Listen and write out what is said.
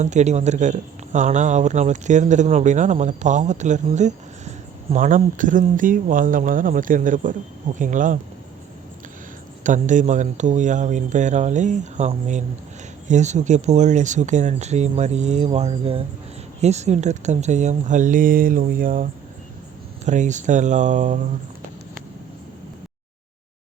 தேடி வந்திருக்காரு. ஆனால் அவர் நம்மளை தேர்ந்தெடுக்கணும் அப்படின்னா நம்ம அந்த பாவத்திலிருந்து மனம் திருந்தி வாழ்ந்தோம்னா தான் நம்மளை தேர்ந்தெடுப்பார். ஓகேங்களா? தந்தை, மகன், தூய ஆவியின் பெயராலே ஆமேன். இயேசுக்கே புகழ், இயேசுக்கே நன்றி. மரியே வாழ்க. இயேசுவின் ரத்தம் ஜெயம். ஹல்லேலூயா. Praise the Lord.